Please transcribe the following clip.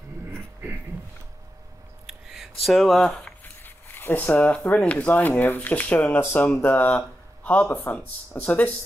So this thrilling design here was just showing us some of the harbour fronts. And so this